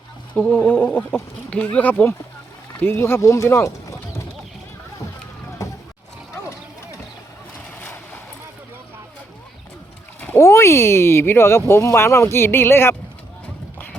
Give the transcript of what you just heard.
โอ้โหโอ้โหโอ้โหถืออยู่ครับผม ถืออยู่ครับผมพี่น้อง โอ้ยพี่น้องครับผมหวานมาเมื่อกี้ดีเลยครับ